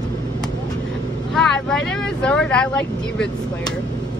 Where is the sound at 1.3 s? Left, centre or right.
Centre.